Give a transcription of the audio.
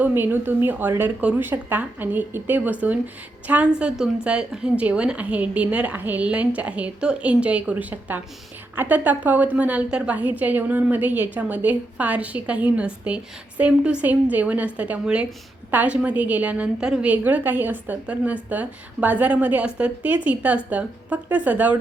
तो मेनू तुम्ही ऑर्डर करू शकता आणि इथे बसून छानसं तुमचं जेवण आहे, डिनर आहे, लंच आहे, तो एन्जॉय करू शकता. आता तफावत म्हणाल तर बाहेरच्या जेवणांमध्ये याच्यामध्ये फारशी काही नसते, same to same जेवण असतं. त्यामुळे ताजमध्ये गेल्यानंतर वेगळं काही असतं तर नसतं, बाजारामध्ये असतं तेच इथं असतं, फक्त सजावट.